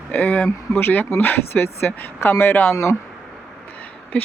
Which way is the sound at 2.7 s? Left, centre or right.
Left.